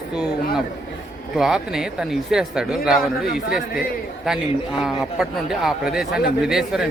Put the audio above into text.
ఉన్న క్లాత్ని తను ఇసిరేస్తాడు రావణుడు. ఇసిరేస్తే దాన్ని అప్పటి నుండి ఆ ప్రదేశాన్ని మృడేశ్వర.